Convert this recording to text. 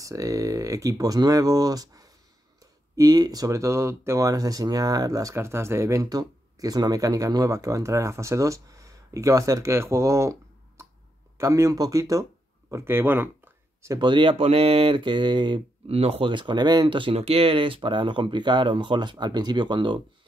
equipos nuevos y sobre todo tengo ganas de enseñar las cartas de evento, que es una mecánica nueva que va a entrar en la fase 2 y que va a hacer que el juego cambie un poquito, porque bueno, se podría poner que no juegues con eventos si no quieres, para no complicar, o mejor al principio cuando